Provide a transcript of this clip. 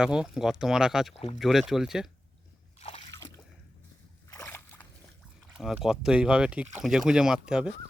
দেখো গর্ত মারা কাজ খুব জোরে চলছে। আর গর্ত এইভাবে ঠিক খুঁজে খুঁজে মারতে হবে।